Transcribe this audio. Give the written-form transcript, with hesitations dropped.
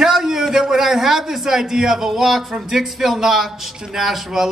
Tell you that when I had this idea of a walk from Dixville Notch to Nashua,